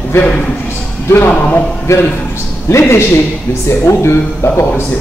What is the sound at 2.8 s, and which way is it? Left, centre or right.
Speech, left.